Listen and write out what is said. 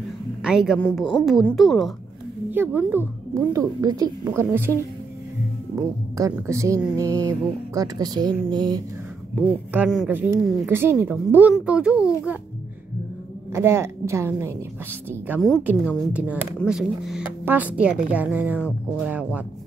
Ayo gak mau, oh buntu loh. Ya buntu, buntu. Berarti bukan ke sini. Bukan ke sini, bukan ke sini, bukan ke sini, ke sini dong. Buntu juga. Ada jalan ini pasti. Gak mungkin, gak mungkin. Maksudnya pasti ada jalan yang aku lewat.